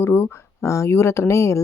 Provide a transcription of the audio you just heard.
ಇವ್ರ ಹತ್ರನೇ.